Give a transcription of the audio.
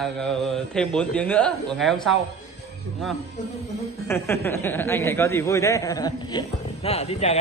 Thêm 4 tiếng nữa của ngày hôm sau, đúng không? Anh này có gì vui thế? Nào, xin chào.